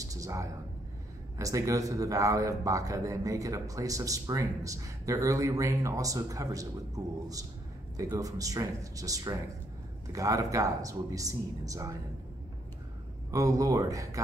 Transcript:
To Zion. As they go through the valley of Baca, they make it a place of springs. Their early rain also covers it with pools. They go from strength to strength. The God of gods will be seen in Zion. O Lord,